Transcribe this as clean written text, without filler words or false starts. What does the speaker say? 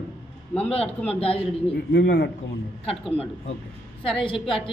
మమ్మల్ని కట్టుకోమని దావిరెడ్డిని. మిమ్మల్ని కట్టుకోమన్నాడు. కట్టుకోమన్నాడు. ఓకే. సరే అని చెప్పి.